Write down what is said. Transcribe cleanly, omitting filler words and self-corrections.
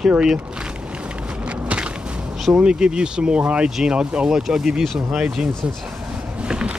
Care of you. So let me give you some more hygiene. I'll give you some hygiene since.